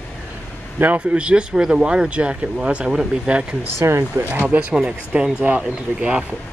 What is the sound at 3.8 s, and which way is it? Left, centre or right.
Speech, right.